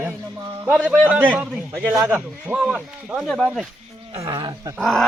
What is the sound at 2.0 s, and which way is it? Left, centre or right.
Speech, right.